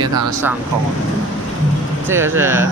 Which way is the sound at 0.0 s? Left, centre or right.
Centre.